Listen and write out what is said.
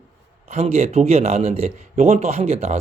한 개, 두 개 나왔는데 요건 또 한 개 나왔어요.